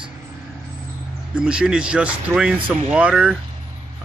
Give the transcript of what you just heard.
The machine is just throwing some water.